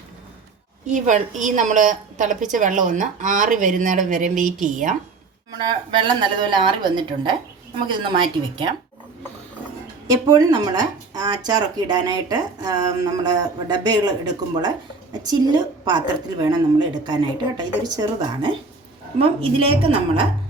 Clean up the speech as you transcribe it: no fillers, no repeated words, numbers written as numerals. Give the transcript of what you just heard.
ഈ നമ്മൾ തിളപ്പിച്ച വെള്ളം ഒന്ന് ആറി വരുന്നിടം വരെ വെയിറ്റ് ചെയ്യാം. നമ്മുടെ വെള്ളം നല്ലതുപോലെ ആറി വന്നിട്ടുണ്ട്. നമുക്കിതൊന്ന് മാറ്റി വെക്കാം. എപ്പോഴും നമ്മൾ അച്ചാറൊക്കെ ഇടാനായിട്ട് നമ്മൾ ഡബ്ബകൾ എടുക്കുമ്പോൾ ചില്ല് പാത്രത്തിൽ വേണം നമ്മൾ എടുക്കാനായിട്ട് കേട്ടോ. ഇതൊരു ചെറുതാണ്. അപ്പം ഇതിലേക്ക് നമ്മൾ